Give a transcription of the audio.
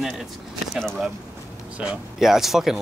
It's gonna rub. So. Yeah, it's fucking.